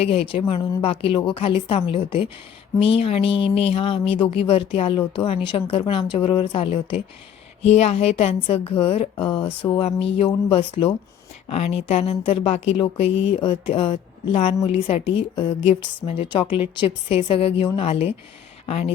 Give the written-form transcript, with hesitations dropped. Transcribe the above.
घ्यायचे म्हणून बाकी लोक खालीच थांबले होते. मी आणि नेहा आम्ही दोघी वरती आलो होतो आणि शंकर पण आमच्याबरोबरच आले होते. हे आहे त्यांचं घर. सो आम्ही येऊन बसलो आणि त्यानंतर बाकी लोकही लहान मुलीसाठी गिफ्ट्स म्हणजे चॉकलेट चिप्स हे सगळं घेऊन आले आणि.